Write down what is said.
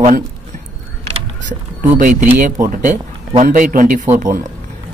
2 by 3 போட்டுட்டு 1 by 24 போடணும்.